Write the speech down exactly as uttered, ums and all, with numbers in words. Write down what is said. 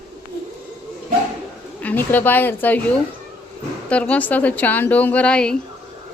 आणि इकडं बाहेरचा व्ह्यू तर मस्त असं छान डोंगर आहे.